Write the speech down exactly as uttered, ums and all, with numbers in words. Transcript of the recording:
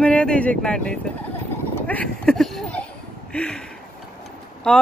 Kameraya değecek neredeyse.